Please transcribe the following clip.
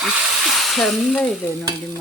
ಎಷ್ಟು ಚಂದ ಇದೆ ನೋಡಿ.